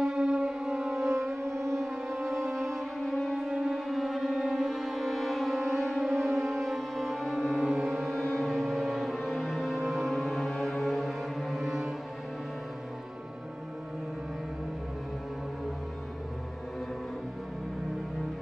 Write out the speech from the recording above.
(no speech)